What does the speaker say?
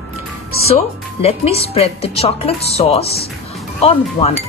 So let me spread the chocolate sauce on one